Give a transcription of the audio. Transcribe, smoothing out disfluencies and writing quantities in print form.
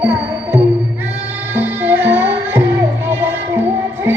ได้ ร้องได้มาวันตัวฉัน